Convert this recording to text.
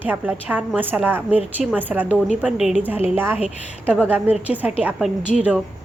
आपला छान मसाला, मिरची मसाला दोन्ही पण रेडी झालेला आहे. तर बघा, मिरचीसाठी आपण जिरं.